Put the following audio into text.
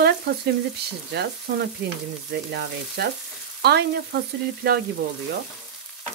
Olarak fasulyemizi pişireceğiz. Sonra pirincimizi ilave edeceğiz. Aynı fasulyeli pilav gibi oluyor.